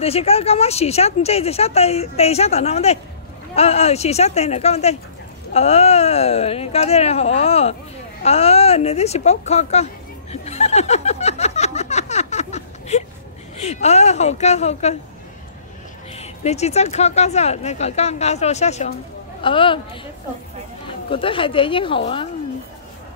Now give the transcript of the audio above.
Thì có mới xì sát这sát tay tay sát tao nó đây. Xì sát tay này con đây. Có thế này hổ. Này thì xì bốc khó có. Hổ cơ hổ cơ. 你只真靠高上，那个刚刚说下熊。Cô tôi还得应好啊。